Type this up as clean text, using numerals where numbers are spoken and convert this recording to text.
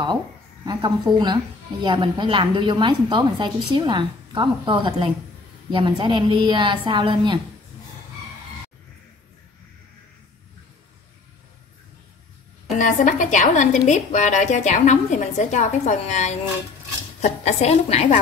Công phu nữa. Bây giờ mình phải làm vô máy sinh tố, mình xay chút xíu là có một tô thịt liền. Giờ mình sẽ đem đi xào lên nha. Mình sẽ bắt cái chảo lên trên bếp và đợi cho chảo nóng thì mình sẽ cho cái phần thịt đã xé lúc nãy vào.